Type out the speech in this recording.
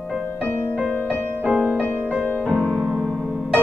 (no speech)